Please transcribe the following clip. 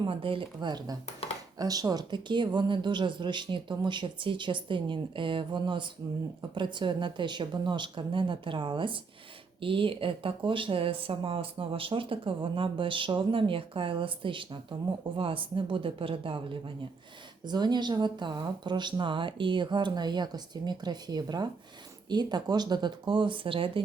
Модель Верда. Шортики, вони дуже зручні, тому що в цій частині воно працює на те, щоб ножка не натиралась. І також сама основа шортика, вона безшовна, м'яка, еластична, тому у вас не буде передавлювання. В зоні живота пружна і гарної якості мікрофібра, і також додатково всередині.